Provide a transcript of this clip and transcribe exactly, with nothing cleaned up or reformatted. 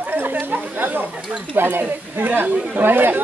Mira,